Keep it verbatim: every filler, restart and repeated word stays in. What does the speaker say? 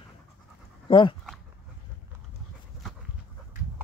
Go on.